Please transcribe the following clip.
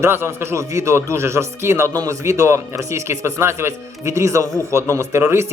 Одразу вам скажу, відео дуже жорсткі. На одному з відео російський спецназівець відрізав вухо одному з терористів.